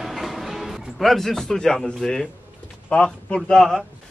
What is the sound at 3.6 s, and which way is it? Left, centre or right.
Speech, centre.